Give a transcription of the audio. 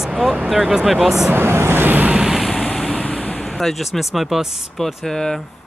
Oh, there goes my bus. I just missed my bus, but.